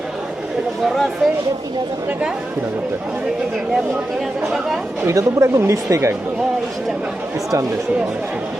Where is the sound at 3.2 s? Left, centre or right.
Centre.